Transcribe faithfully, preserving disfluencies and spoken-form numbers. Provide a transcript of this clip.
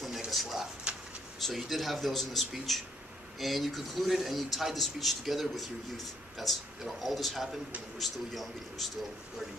Make us laugh. So you did have those in the speech, and you concluded and you tied the speech together with your youth. That's, you know, all this happened when you were still young and you were still learning.